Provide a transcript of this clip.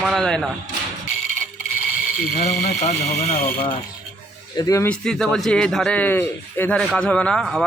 মানা যায় না। এধারে মনে হয় কাজ হবে না বাবা। এদিকে মিস্ত্রিতে বলছে এই ধারে কাজ হবে না, আবার।